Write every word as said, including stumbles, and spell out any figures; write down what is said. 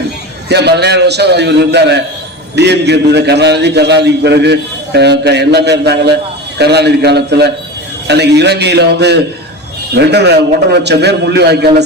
ஏன் பதினேழு வருஷம் இவர் இருந்தாரு, டிஎம்கே இருந்தது, கருணாநிதி, கருணாநிதிக்கு பிறகு அஹ், க- எல்லாமே இருந்தாங்களே கருணாநிதி காலத்துல. அன்னைக்கு இலங்கையில வந்து ரெண்டு ஒன்றரை லட்சம் பேர் முள்ளி வாய்க்கால.